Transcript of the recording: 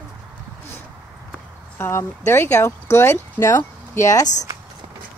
There you go. Good. No? Yes.